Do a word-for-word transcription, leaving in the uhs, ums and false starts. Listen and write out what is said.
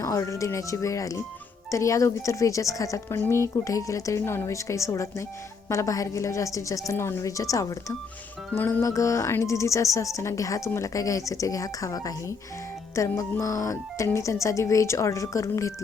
Order देण्याची वेळ आली. तर या दोघी तर व्हेजच खातात, पण मी कुठेही गेलं तरी नॉनव्हेज काही सोडत नाही. मला बाहेर गेल्यावर जास्तीत जास्त नॉनव्हेजच आवडतं. म्हणून मग आणि दिदीचं असं असतं ना, घ्या तुम्हाला काय घ्यायचं ते घ्या, खावा काही. तर मग मग त्यांनी त्यांचं आधी व्हेज ऑर्डर करून घेतलं.